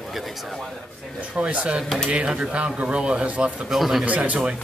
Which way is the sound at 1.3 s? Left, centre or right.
Right.